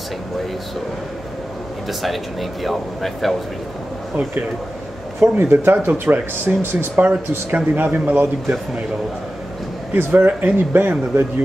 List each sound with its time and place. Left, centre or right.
2.6 s speech: centre
5.2 s speech: right
6.0 s speech: right
7.0 s speech: right
9.9 s speech: right